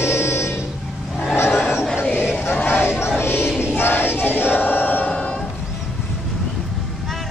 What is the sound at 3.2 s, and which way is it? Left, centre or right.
Crowd, left.